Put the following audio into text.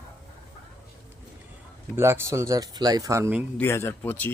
Black soldier fly farming 2025।